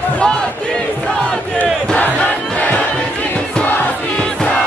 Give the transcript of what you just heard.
Fatih Fatih.